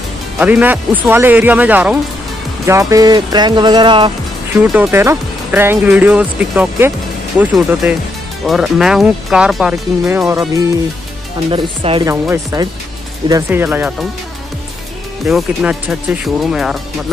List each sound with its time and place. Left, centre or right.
0.4 s speech: centre
4.7 s speech: centre
11.5 s speech: right
12.1 s speech: centre
15.2 s speech: centre